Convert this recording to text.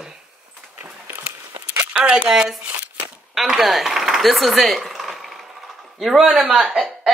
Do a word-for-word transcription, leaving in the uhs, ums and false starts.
All right, guys, I'm done. This was it. You're ruining my